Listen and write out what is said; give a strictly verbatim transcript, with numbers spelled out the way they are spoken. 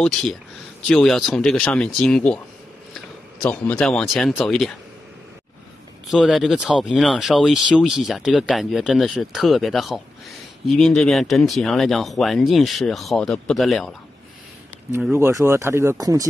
铁就要从这个上面经过。走，我们再往前走一点，坐在这个草坪上稍微休息一下，这个感觉真的是特别的好。宜宾这边整体上来讲，环境是好的不得了了。嗯，如果说它这个空气。